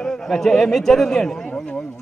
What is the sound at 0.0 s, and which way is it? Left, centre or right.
A man's voice, centre.